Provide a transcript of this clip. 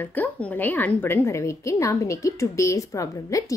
உங்களை அன்புடன் வரவேற்கிறேன். நாம் இன்னைக்கு டுடேஸ் ப்ராப்ளமில்.